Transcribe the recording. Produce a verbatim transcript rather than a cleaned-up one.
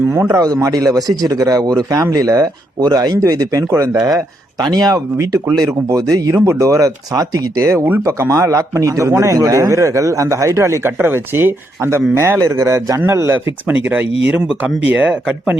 மூன்றாவது மாடியில வசிச்சிருக்கிற ஒரு ஃபேமிலியில ஒரு ஐந்து வயது பெண் குழந்தை தனியா வீட்டுக்குள்ள இருக்கும்போது இரும்பு டோரை சாத்திக்கிட்டு உள் பக்கமா லாக் பண்ணிட்டு போன எங்களுடைய வீரர்கள் அந்த ஹைட்ராலிக் கட்டரை வச்சு அந்த மேல இருக்கிற ஜன்னல்ல ஃபிக்ஸ் பண்ணிக்கிற இரும்பு கம்பியை கட் பண்ணி.